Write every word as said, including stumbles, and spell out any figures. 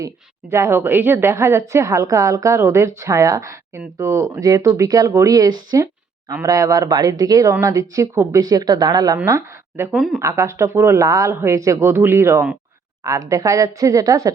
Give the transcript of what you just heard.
যাই হোক, এই যে দেখা যাচ্ছে হালকা হালকা রোদের ছায়া, কিন্তু যেহেতু বিকাল গড়িয়ে এসছে, আমরা এবার বাড়ির দিকেই রওনা দিচ্ছি। খুব বেশি একটা দাঁড়ালাম না। দেখুন আকাশটা পুরো লাল হয়েছে, গোধূলি রং। আর দেখা যাচ্ছে যেটা সেটা।